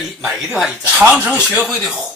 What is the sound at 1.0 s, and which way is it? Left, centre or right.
Speech, right.